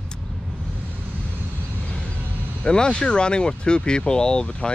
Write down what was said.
Unless you're running with two people all the time.